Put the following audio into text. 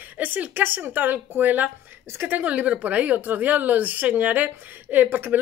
Es el que ha sentado escuela. Es que tengo el libro por ahí, otro día os lo enseñaré, porque me lo